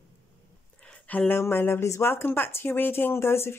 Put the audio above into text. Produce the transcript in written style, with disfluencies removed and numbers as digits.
Hello, my lovelies. Welcome back to your reading. Those of